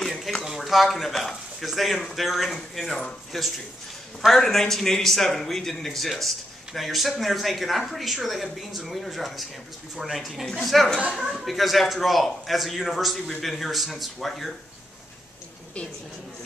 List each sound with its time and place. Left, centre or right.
0.0 s a man's voice: centre